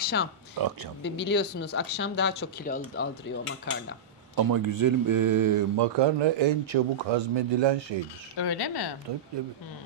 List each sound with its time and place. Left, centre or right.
0.0 s speech: centre
4.4 s speech: right
8.4 s a woman's voice: left